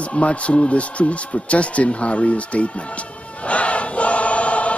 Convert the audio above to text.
Marched through the streets protesting her reinstatement.